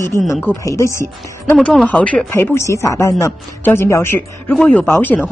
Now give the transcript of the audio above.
一定能够赔得起。那么撞了豪车赔不起咋办呢？交警表示，如果有保险的话。